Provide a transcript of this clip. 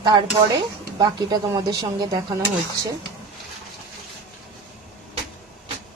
তারপরে বাকিটা তোমাদের সঙ্গে দেখানো হচ্ছে।